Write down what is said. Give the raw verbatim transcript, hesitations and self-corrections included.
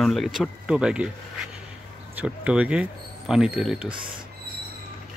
লাগে ছোট্ট ব্যাগে, ছোট্ট ব্যাগে পানিতে লেটুস।